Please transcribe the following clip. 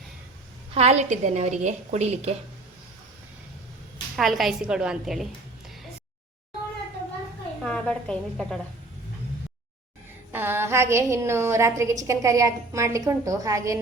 ಹಾಲಿಟ್ಟಿದ್ದೇನೆ ಅವರಿಗೆ ಕುಡಿಲಿಕ್ಕೆ, ಹಾಲು ಕಾಯಿಸಿ ಕೊಡುವ ಅಂತೇಳಿ. ಹಾಂ, ಬಡ್ಕೈ ಕಟ್ಟಡ. ಹಾಗೆ ಇನ್ನು ರಾತ್ರಿಗೆ ಚಿಕನ್ ಕರಿ ಮಾಡಲಿಕ್ಕೆ ಉಂಟು. ಹಾಗೆ.